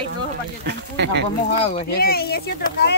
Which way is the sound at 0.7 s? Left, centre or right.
Right.